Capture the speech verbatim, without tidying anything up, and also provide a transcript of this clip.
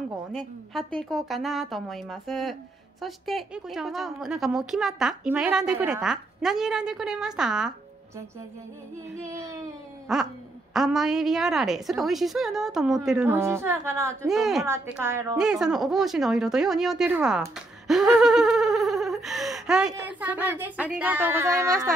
号をね、うん、貼っていこうかなと思います。うん、そしてえいこちゃんはもうなんかもう決まった？今選んでくれた？何選んでくれました？じゃじゃじゃじゃじゃ。あ、甘エビあられ。それ美味しそうやなと思ってるの。うん、美味しそうやからちょっともらって帰ろう。ねえ、そのお帽子の色とよう似合ってるわ。はい、ありがとうございました。